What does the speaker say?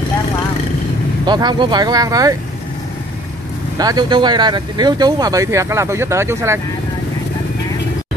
Còn không cô gọi công an tới. Đó chú quay đây, nếu chú mà bị thiệt là tôi giúp đỡ chú xe lăn.